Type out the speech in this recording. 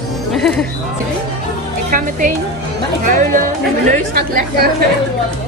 Ik ga meteen huilen. Mijn neus gaat lekker.